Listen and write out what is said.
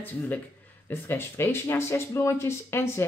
Natuurlijk de Fresh Freesia 6 bloemetjes en 6.